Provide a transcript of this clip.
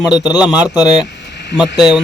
ಮಾಡೋದು, ಈ ಥರ ಎಲ್ಲ ಮಾಡ್ತಾರೆ. ಮತ್ತು.